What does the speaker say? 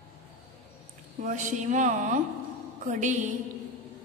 વશીમ ઘડી.